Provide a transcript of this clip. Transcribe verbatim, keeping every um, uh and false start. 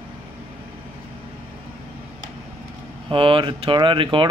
और थोड़ा रिकॉर्ड।